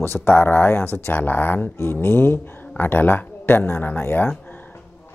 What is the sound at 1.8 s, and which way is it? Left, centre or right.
Speech, left.